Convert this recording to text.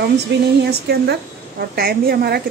भी नहीं है इसके अंदर और टाइम भी हमारा।